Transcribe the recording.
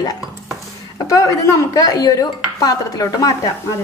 അപ്പോൾ ഇത് നമുക്ക് ഈ ഒരു പാത്രത്തിലോട്ട് മാറ്റാം. ആദ്യം.